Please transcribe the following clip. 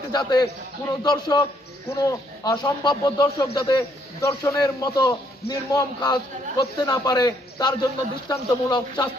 যাতে কোনো দর্শক, কোনো সম্ভাব্য দর্শক যাতে দর্শনের মতো নির্মম কাজ করতে না পারে, তার জন্য দৃষ্টান্তমূলক শাস্তি।